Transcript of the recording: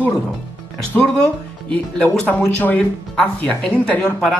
Zurdo. Es zurdo y le gusta mucho ir hacia el interior para